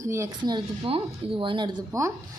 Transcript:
இது எக்ஸ்னு எடுத்துப்போம், இது ஒய்னு எடுத்துப்போம்.